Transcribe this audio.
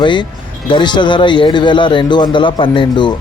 గరిష్ట ధర 7,212.